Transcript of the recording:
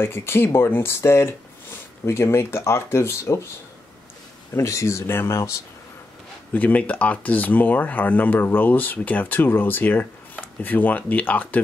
Like a keyboard instead, we can make the octaves, oops, let me just use the damn mouse. We can make the octaves more, our number of rows. We can have 2 rows here. If you want the octave.